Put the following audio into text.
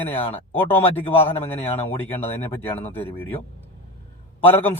എങ്ങനെയാണ് ഓട്ടോമാറ്റിക് വാഹനം എങ്ങനെയാണ് ഓടിക്കേണ്ടത് അതിനെ പറ്റിയാണ് ഇന്നത്തെ ഒരു വീഡിയോ. പലർക്കും.